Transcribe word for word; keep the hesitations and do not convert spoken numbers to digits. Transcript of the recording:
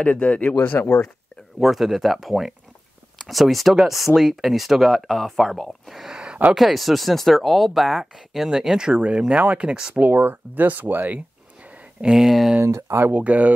That it wasn't worth, worth it at that point. So he's still got sleep and he's still got uh, fireball. Okay, so since they're all back in the entry room, now I can explore this way, and I will go.